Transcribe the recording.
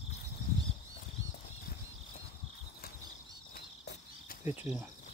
배추.